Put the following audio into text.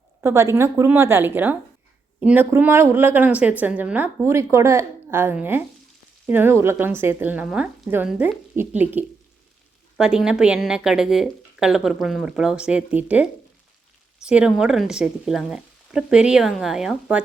இப்போ பார்த்திங்கன்னா குருமா தாளிக்கிறோம். இந்த குருமாவில் உருளைக்கிழங்கு சேர்த்து செஞ்சோம்னா பூரி கூட ஆகுங்க. இது வந்து உருளைக்கிழங்கு சேர்த்துல நம்ம இது வந்து இட்லிக்கு பார்த்திங்கன்னா இப்போ எண்ணெய், கடுகு, கடலப்பருப்பு, உளுந்தம் பருப்புலாம் சேர்த்திட்டு சீரகம் கூட 2 சேர்த்திக்கலாங்க. அப்புறம் பெரிய வெங்காயம்,